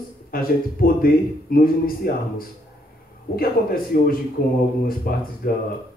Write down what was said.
A gente poder nos iniciarmos. O que acontece hoje com algumas partes da